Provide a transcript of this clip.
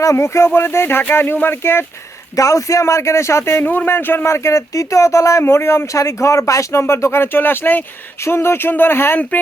মুখেও বলে দেই, ঢাকা নিউ মার্কেট গাউসিয়া মার্কেটের সাথে নূর ম্যানশন মার্কেটের তৃতীয় তলায় মরিয়ম শাড়ি ঘর 22 নম্বর দোকানে চলে আসলেই সুন্দর সুন্দর হ্যান্ড।